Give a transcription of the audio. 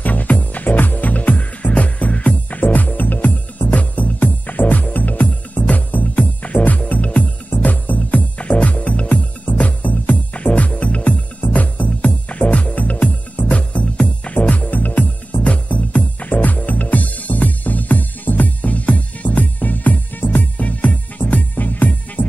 (no speech)